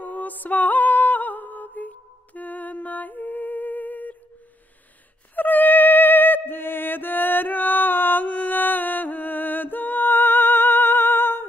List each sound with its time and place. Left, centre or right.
0.0 s music: left
5.3 s music: left
8.3 s music: left